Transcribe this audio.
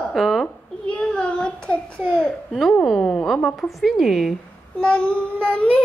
Huh? You mama tattoo. No, I'm a fini. Nani.